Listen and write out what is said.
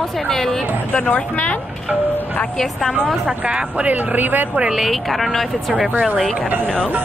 En el The Northman. Aquí estamos acá por el river, por el lake. I don't know if it's a river or a lake, I don't know.